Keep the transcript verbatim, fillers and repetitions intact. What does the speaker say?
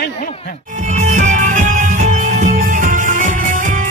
হ্যাঁ।